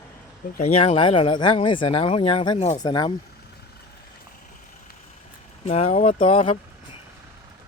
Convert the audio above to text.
เพิ่นก็ย่างหลายแล้วล่ะทางในสนามเขาย่างทางนอกสนาม หน้าอบตครับ